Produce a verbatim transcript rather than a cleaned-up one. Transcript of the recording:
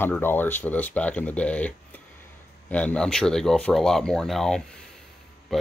hundred dollars for this back in the day, and I'm sure they go for a lot more now. But